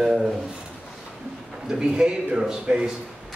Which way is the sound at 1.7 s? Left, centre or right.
Centre.